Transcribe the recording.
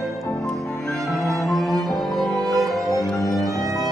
(no speech)